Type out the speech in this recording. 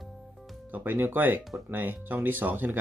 ต่อไปนิ้วก้อยกดในช่องที่ 2 เช่นกัน